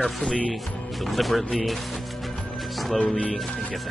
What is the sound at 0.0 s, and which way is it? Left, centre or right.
Speech, centre.